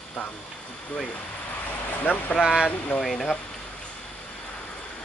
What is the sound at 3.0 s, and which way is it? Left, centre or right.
Speech, centre.